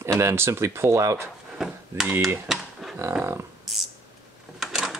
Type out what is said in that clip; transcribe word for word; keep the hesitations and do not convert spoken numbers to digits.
And then simply pull out the um,